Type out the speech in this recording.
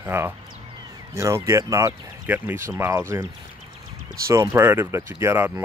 You know, getting out, getting me some miles in. It's so imperative that you get out and